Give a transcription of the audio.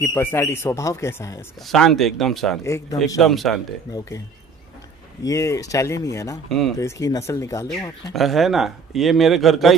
की पर्सनालिटी, स्वभाव कैसा है इसका? शांत है, एकदम शांत, एकदम शांत है। ओके, ये स्टैलियन ही है ना? तो इसकी नस्ल निकाले हो आपने? है ना, ये मेरे घर का।